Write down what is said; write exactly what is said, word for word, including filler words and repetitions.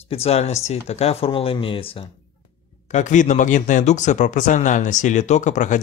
специальностей такая формула имеется. Как видно, магнитная индукция пропорциональна силе тока, проходящего.